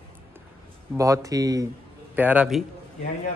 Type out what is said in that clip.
बहुत ही प्यारा भी।